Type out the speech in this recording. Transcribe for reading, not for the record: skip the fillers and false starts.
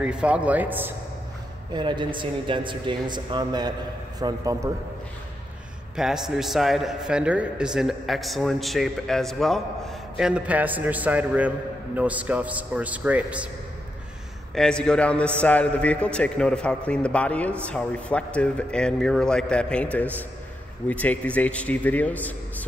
Fog lights, and I didn't see any dents or dings on that front bumper. Passenger side fender is in excellent shape as well, and the passenger side rim, no scuffs or scrapes. As you go down this side of the vehicle, take note of how clean the body is, how reflective and mirror-like that paint is. We take these HD videos, so